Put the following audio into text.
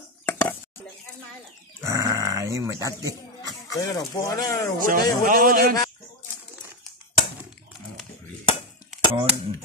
นี่ไม่ตัดดิ หัวใจ หัวใจ หัวใจ